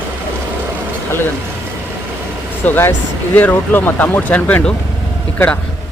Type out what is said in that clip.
అలాగే. So guys, ఇదే రోడ్లో మా తమ్ముడు చనిపోయిండు ఇక్కడ.